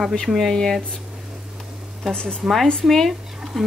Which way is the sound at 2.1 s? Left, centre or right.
Centre.